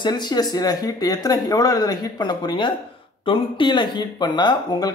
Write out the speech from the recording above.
Celsius இதில் heat எத்தனை எவ்வளோ இதில் ஹீட் பண்ண போகிறீங்க? 20ல் ஹீட் பண்ணால் உங்களுக்கு.